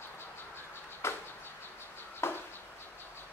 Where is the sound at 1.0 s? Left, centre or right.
Left.